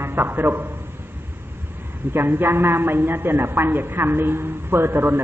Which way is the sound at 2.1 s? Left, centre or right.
Right.